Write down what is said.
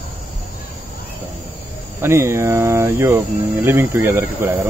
अनि यो लिभिङ टुगेदरको कुरा गरौँ।